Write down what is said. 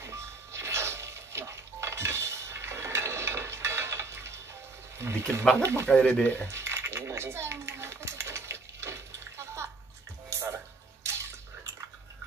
Dikit banget makanya Dede. Ini nggak sih? Saya minum aku tuh. Kakak. Sarah.